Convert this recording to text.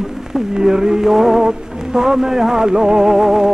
יריות שומע לו.